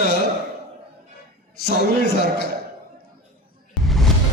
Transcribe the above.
सावलीसारखा आहे.